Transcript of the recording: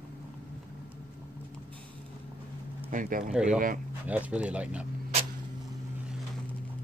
I think that one put it out. Yeah, that's really lighting up.